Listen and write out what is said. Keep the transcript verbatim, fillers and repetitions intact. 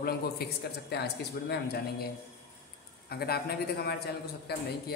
Problem को fix कर सकते हैं, आज की इस वीडियो में हम जानेंगे। अगर आपने अभी तक हमारे चैनल को सब्सक्राइब नहीं किया।